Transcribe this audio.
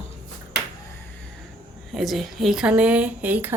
এই যে এইখানে।